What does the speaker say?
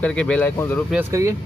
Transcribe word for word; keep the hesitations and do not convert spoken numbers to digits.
करके bell icon ज़रूर press करिए।